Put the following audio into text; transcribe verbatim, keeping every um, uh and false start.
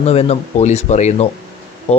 ന്നുവെന്നും police പറയുന്നു.